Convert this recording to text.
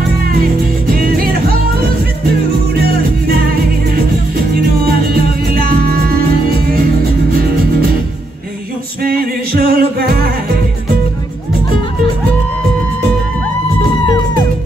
And it holds me through the night. You know I love you like your Spanish lullaby.